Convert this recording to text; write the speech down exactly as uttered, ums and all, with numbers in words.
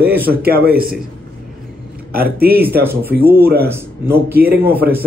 Eso es que a veces artistas o figuras no quieren ofrecer.